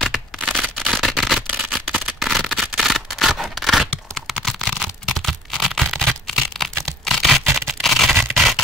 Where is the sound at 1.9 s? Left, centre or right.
Right.